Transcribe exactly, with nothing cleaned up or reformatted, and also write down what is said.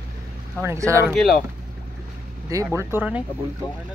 Amo ni Pila man kilo? Di bulto ra ni. Bulto.